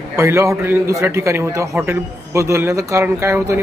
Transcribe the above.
पहिलं हॉटेल दुसऱ्या ठिकाणी होतं. हॉटेल बदलण्याचं कारण काय होतं आणि?